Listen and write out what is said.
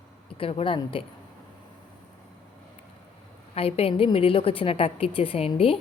ఇక్కడ కూడా అంతే. అయిపోయింది. మిడిల్లో ఒక చిన్న టక్ ఇచ్చేసేయండి.